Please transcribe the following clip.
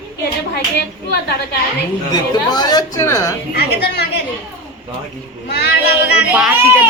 কেটে ভাইকে একটু আর দাদাকে আগে। দেখতে পাওয়া যাচ্ছে না। আগে তোর মাকে দে। মা আর বাবাকে আগে। বাতিটা।